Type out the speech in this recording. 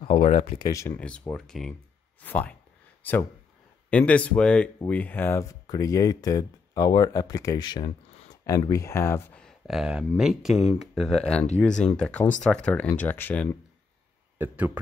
Our application is working fine. So in this way, we have created our application and we have making and using the constructor injection to